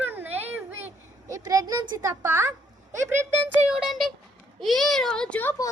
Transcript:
ఉన్నాయి ఇవి ఈ ప్రెగ్నెన్సీ తప్ప. ఈ ప్రెగ్నెన్సీ చూడండి, ఈ రోజు.